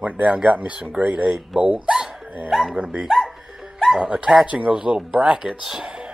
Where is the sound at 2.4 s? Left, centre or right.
Centre.